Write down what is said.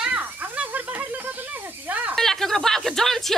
अंगना घर बाहर लेता तऽ नहि हेतिया। ला केकरो बाप के जान छियै।